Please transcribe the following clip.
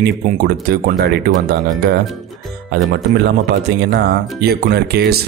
இனிப்பும் கொடுத்து கொண்டாடிட்டு வந்தாங்கங்க. அது மட்டும் இல்லாமல் பார்த்தீங்கன்னா இயக்குனர் KS.